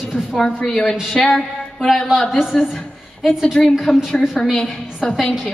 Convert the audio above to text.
To perform for you and share what I love. It's a dream come true for me, so thank you.